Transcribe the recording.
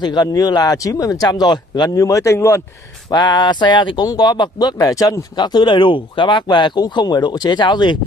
Thì gần như là 90% rồi, gần như mới tinh luôn. Và xe thì cũng có bậc bước để chân, các thứ đầy đủ, các bác về cũng không phải độ chế cháo gì.